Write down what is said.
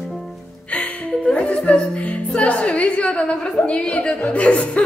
Саша везет, она просто не видит это все.